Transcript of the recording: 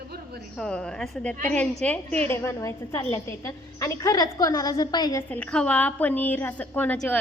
हो, असू द्या. तर ह्यांचे पेढे बनवायचं चालल्यात इथं. आणि खरंच कोणाला जर पाहिजे असेल खवा पनीर असं कोणाचे.